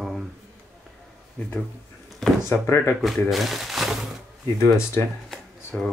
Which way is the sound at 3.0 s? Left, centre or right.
Centre.